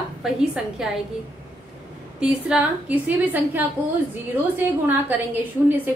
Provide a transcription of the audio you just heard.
वही संख्या आएगी। तीसरा, किसी भी संख्या को 0 से गुणा करेंगे, शून्य से।